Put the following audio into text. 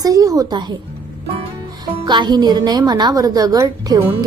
होत आहे. काही निर्णय मनावर दगड ठेवून.